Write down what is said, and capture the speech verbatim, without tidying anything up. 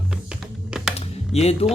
얘도.